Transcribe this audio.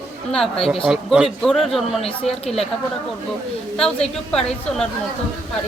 না ভাই, বেশি গরিব ঘরের জন্ম নিয়েছি আর কি, লেখাপড়া করবো, তাও যেটুক পারি চলার মতো পারি।